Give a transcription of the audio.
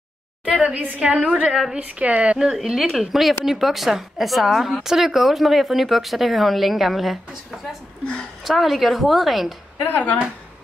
Det, der vi skal nu, det er, at vi skal ned i Lidl. Maria får nye bukser af Sara. Så det er goals. Maria får nye bukser, det hører hun længe gerne vil have. Det er sgu da klasse. Så har jeg lige gjort hovedet rent. Ja, det har du godt nok.